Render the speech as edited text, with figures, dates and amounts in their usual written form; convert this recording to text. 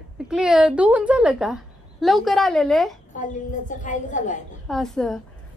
Clear धुवून झालं का? लवकर आलेले. खायला चालू आहे आता. असं.